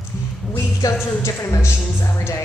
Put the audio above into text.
We go through different emotions every day.